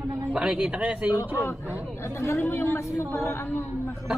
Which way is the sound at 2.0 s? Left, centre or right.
Left.